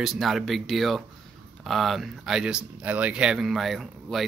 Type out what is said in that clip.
Not a big deal. I like having my lights.